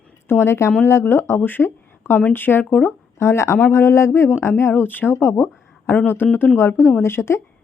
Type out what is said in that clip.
তোমাদের কেমন লাগলো অবশ্যই কমেন্ট শেয়ার করো, তাহলে আমার ভালো লাগবে এবং আমি আরও উৎসাহ পাবো আরও নতুন নতুন গল্প তোমাদের সাথে।